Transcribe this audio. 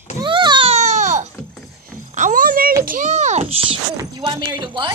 Ah! I want Mary to catch. You want Mary to what?